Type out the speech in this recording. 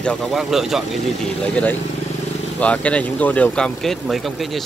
Theo các bác lựa chọn cái gì thì lấy cái đấy. Và cái này chúng tôi đều cam kết mấy cam kết như.